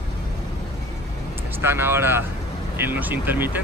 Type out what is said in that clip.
Están ahora en los intermitentes.